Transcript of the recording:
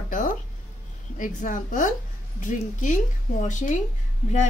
Water. Example, drinking, washing,